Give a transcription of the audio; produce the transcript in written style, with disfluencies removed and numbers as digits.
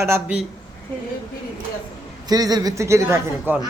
ডাব্বি ফ্রিজের ভিতরে কেটে থাকে কোন।